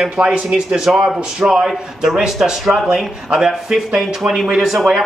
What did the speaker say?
Placing his desirable stride. The rest are struggling about 15-20 metres away. Up.